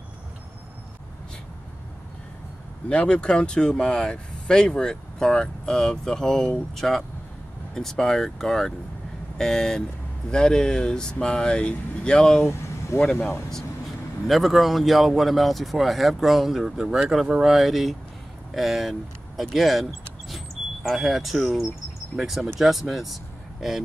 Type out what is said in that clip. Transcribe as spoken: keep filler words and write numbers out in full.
Now we've come to my favorite part of the whole Chop inspired garden, and that is my yellow watermelons. Never grown yellow watermelons before. I have grown the, the regular variety, and again, I had to make some adjustments and